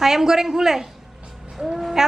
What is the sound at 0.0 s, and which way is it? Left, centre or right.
Speech, centre.